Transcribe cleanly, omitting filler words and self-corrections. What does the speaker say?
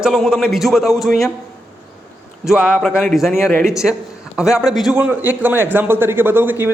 ચલો, હું તમને બીજું બતાવું છું અહીંયા. જો, આ પ્રકારની ડિઝાઇન અહીંયા રેડી જ છે. હવે આપણે બીજું પણ એક તમને એક્ઝામ્પલ તરીકે બતાવું કે કેવી.